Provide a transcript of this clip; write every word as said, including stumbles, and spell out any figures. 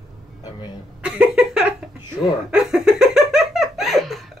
I mean, sure.